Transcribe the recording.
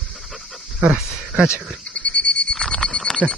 알았어. 가자, 그럼. 자.